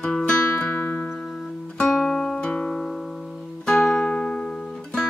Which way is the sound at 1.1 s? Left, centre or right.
Centre.